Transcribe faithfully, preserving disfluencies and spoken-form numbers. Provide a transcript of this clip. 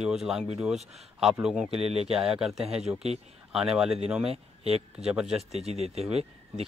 Long videos आप लोगों के लिए लेके आया करते हैं, जो कि आने वाले दिनों में एक ज़बरदस्त तेज़ी देते हुए दिख।